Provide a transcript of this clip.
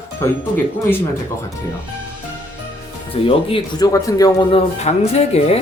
더 이쁘게 꾸미시면 될 것 같아요. 그래서 여기 구조 같은 경우는 방 3개,